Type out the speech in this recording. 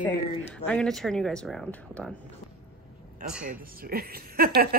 I'm gonna turn you guys around. Hold on. Okay, this is weird.